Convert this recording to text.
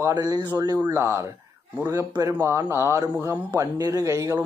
பாடலில் சொல்லியுள்ளார். முருகப்பெருமான் ஆறுமுகம் 12 கைகளும்.